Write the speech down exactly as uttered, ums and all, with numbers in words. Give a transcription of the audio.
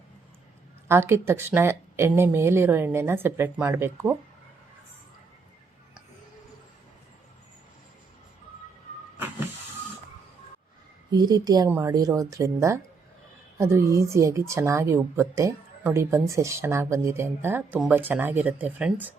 ಹಾಕಿದ ತಕ್ಷಣ ಎಣ್ಣೆ ಮೇಲಿರೋ ಎಣ್ಣೆನ ಸೆಪ್ರೇಟ್ ಮಾಡಬೇಕು. ಈ ರೀತಿಯಾಗಿ ಮಾಡಿರೋದ್ರಿಂದ ಅದು ಈಸಿಯಾಗಿ ಚೆನ್ನಾಗಿ ಉಬ್ಬುತ್ತೆ. ನೋಡಿ, ಬನ್ಸ್ ಎಷ್ಟು ಚೆನ್ನಾಗಿ ಬಂದಿದೆ ಅಂತ. ತುಂಬ ಚೆನ್ನಾಗಿರುತ್ತೆ ಫ್ರೆಂಡ್ಸ್.